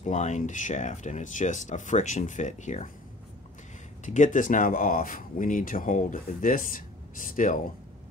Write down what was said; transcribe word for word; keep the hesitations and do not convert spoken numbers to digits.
Splined shaft, and it's just a friction fit here. To get this knob off, we need to hold this still.